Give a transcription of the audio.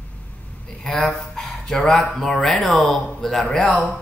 They have Gerard Moreno, Villarreal.